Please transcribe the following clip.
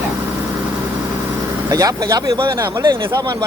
ขยับ ขยับอีกบ่นะ มาเร่งในซ้ำมัน